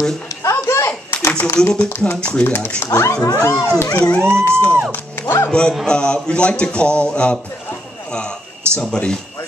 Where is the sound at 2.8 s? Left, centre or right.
Left.